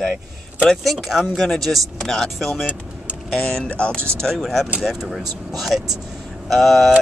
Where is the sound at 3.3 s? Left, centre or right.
Centre.